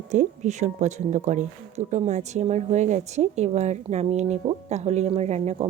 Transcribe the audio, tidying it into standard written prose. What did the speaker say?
খেতে ভীষণ পছন্দ করে। দুটো মাছই আমার হয়ে গেছে, এবার নামিয়ে নেব, তাহলেই আমার রান্না।